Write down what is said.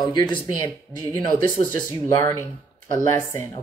You're just being, you know, this was just you learning a lesson.